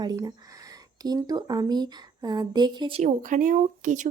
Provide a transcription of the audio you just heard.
পারি না। কিন্তু আমি দেখেছি ওখানেও কিছু।